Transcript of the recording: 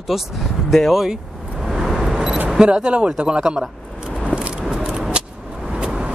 De hoy. Mira, date la vuelta con la cámara.